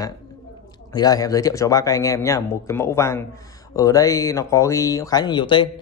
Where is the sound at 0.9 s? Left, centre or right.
Centre.